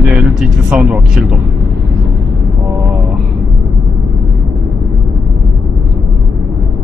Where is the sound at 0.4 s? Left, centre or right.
Centre.